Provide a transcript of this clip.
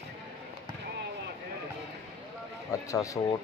अच्छा शॉट।